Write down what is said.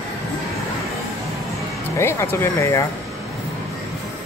哎，啊这边没啊。